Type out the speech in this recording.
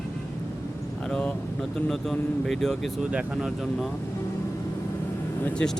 আরও নতুন নতুন ভিডিও কিছু দেখানোর জন্য আমি চেষ্টা।